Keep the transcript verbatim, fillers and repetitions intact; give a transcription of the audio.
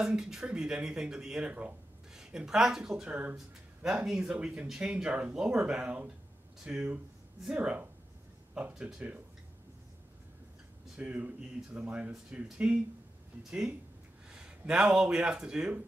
Doesn't contribute anything to the integral. In practical terms, that means that we can change our lower bound to zero up to two. two e to the minus two t dt. Now all we have to do